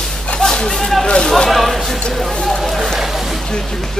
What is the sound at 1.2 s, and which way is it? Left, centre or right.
Speech, centre.